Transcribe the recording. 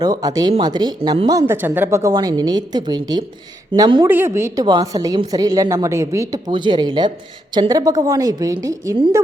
அதே மாதிரி நம்ம அந்த சந்திர பகவானை நினைத்து வேண்டி நம்முடைய வீட்டு வாசல்லையும் சரி, இல்லை நம்முடைய வீட்டு பூஜை அறையில் சந்திர பகவானை வேண்டி இந்த